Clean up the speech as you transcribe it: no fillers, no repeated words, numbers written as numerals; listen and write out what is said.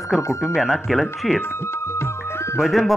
कुटुंबियांना केलं चेत. बजरंग.